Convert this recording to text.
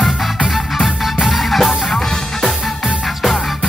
In the house, y'all. That's right.